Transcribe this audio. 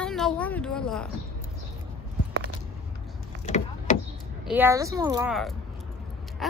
Don't know why the door locked. Yeah, this one locked. I